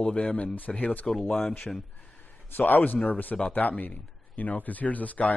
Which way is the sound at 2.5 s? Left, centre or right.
Left.